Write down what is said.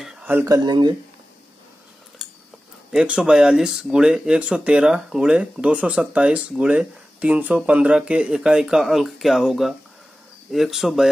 हल कर लेंगे। 142 गुणे 113 गुणे 227 गुणे 315 के इकाई का अंक क्या होगा? 142।